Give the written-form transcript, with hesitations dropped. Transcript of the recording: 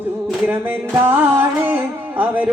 നിറമെന്താണ്?